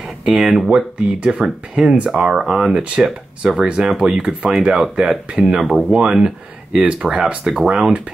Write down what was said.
and what the different pins are on the chip. So for example, you could find out that pin number 1 is perhaps the ground.